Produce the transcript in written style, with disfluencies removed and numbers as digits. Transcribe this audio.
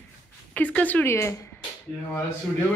किसका स्टूडियो है? ये हमारा स्टूडियो।